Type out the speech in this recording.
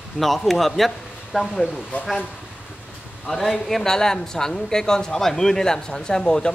Nó phù hợp nhất trong thời buổi khó khăn. Ở đây em đã làm sẵn cái con 670 này, làm sẵn sample cho.